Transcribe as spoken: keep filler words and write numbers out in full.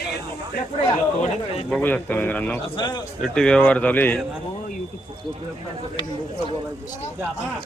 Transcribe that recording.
बघू शकता मित्रांनो, इथे व्यवहार चालू आहे.